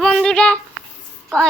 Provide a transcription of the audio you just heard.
বন্ধুরা।